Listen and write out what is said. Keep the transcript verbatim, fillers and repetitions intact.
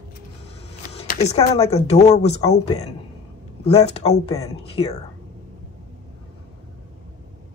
It's kind of like a door was open, left open here.